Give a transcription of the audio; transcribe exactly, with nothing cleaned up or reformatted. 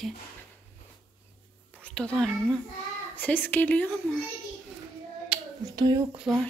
Buradalar mı? Ses geliyor ama. Burada yoklar.